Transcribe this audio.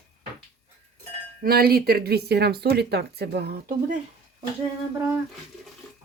На літр 200 грам солі, так, це багато буде. Вже я набрала.